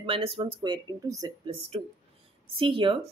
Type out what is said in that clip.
Minus 1 square into z plus 2. See here,